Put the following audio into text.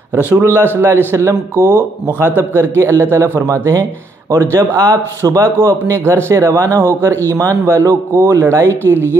रसूलुल्लाह सल्लल्लाहु अलैहि वसल्लम को मुखातब करके अल्लाह ताला फरमाते हैं, और जब आप सुबह को अपने घर से रवाना होकर ईमान वालों को लड़ाई के लिए।